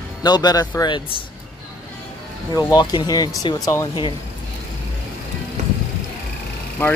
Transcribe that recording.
No better threads. You'll walk in here and see what's all in here.